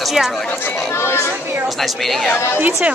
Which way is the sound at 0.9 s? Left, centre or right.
Left.